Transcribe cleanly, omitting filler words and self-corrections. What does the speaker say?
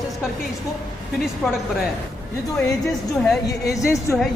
करके इसको finish product बनाया है। ये जो एजेस जो है, ये एजेस जो है।